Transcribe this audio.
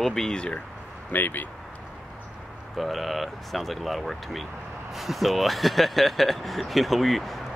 Will be easier, maybe, but sounds like a lot of work to me. So you know, we.